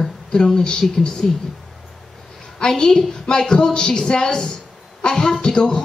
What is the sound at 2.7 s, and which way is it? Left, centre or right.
A woman's voice, centre.